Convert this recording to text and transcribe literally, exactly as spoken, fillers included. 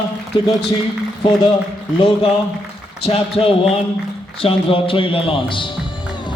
To Kochi for the Lokah Chapter one Chandra trailer launch.